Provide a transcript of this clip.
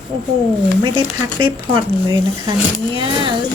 โอ้โห ไม่ได้พักได้ผ่อนเลยนะคะเนี่ย